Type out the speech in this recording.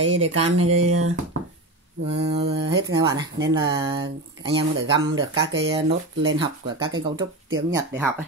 Cái đề can này hết các bạn này, nên là anh em có thể găm được các cái nốt lên học và các cái cấu trúc tiếng Nhật để học ấy.